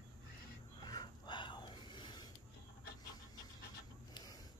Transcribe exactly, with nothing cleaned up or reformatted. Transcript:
Wow.